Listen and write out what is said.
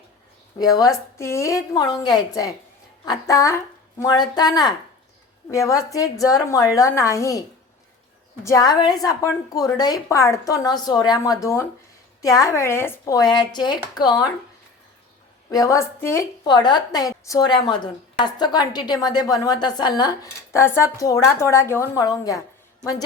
व्यवस्थित मळून घ्यायचं आहे. आता मळताना व्यवस्थित जर मळलं नाही, ज्यावेळेस आपण कुरडई पाडतो ना सोऱ्यामधून, त्यावेळेस पोह्याचे कण व्यवस्थित पडत नाही सोऱ्यामधून. जास्त क्वांटिटीमध्ये बनवत असाल ना, तसा थोडा थोडा घेऊन मळून घ्या, म्हणजे.